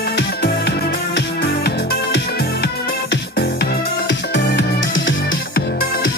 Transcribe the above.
(no speech)